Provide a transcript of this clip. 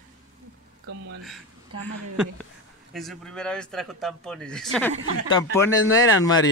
Como en cama de bebé. En su primera vez trajo tampones. Tampones no eran, Mario.